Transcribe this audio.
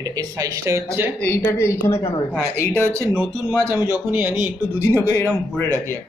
এর সাইজটা হচ্ছে, এইটাকে এইখানে কেন রেখেছো? হ্যাঁ, এইটা হচ্ছে নতুন মাছ আমি যখনই আনি একটু দুদিন ওকে এরকম ভরে রাখি।